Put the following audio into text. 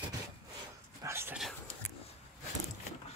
Bastard.